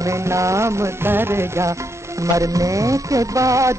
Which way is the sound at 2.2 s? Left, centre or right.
Right.